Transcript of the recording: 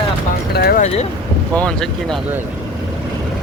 પાંખડા આવ્યા છે પવન ચક્કીના જોઈ.